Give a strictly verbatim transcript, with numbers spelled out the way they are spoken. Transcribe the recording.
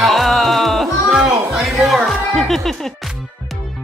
Oh. No, I need more.